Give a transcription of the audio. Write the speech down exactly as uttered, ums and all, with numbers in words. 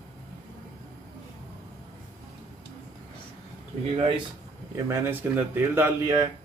ठीक है गाइस, ये मैंने इसके अंदर तेल डाल लिया है।